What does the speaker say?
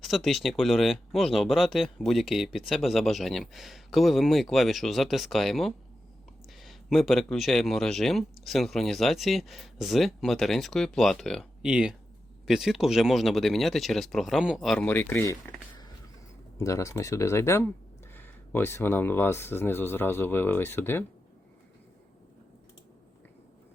Статичні кольори можна обирати будь-який під себе за бажанням. Коли ми клавішу затискаємо, ми переключаємо режим синхронізації з материнською платою. І підсвітку вже можна буде міняти через програму Armoury Crate. Зараз ми сюди зайдемо. Ось вона у вас знизу зразу вивели сюди.